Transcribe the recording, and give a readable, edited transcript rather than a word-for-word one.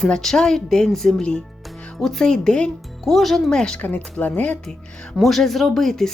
Відзначають День Землі. У цей день кожен мешканець планети може зробити